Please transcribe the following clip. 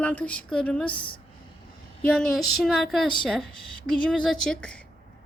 Bağlantı ışıklarımız yanıyor. Şimdi arkadaşlar, gücümüz açık.